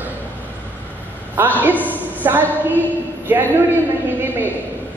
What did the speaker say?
इस साल की जनवरी महीने में।